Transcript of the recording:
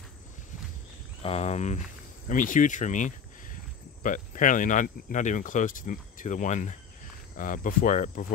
I mean, huge for me, but apparently not even close to the one before.